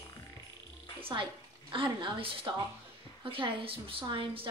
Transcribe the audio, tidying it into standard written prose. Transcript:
It's like, I don't know, it's just art. Okay, here's some slimes.